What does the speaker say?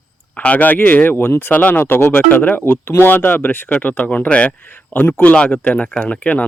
ಹಾಗಾಗಿ ಒಂದು ಸಲ ನಾವು ತಗೋಬೇಕಾದ್ರೆ ಉತ್ತಮವಾದ ಬ್ರಷ್ ಕಟ್ರ್ ತಗೊಂಡ್ರೆ ಅನುಕೂಲ ಆಗುತ್ತೆ ಅನ್ನೋ ಕಾರಣಕ್ಕೆ ನಾನು.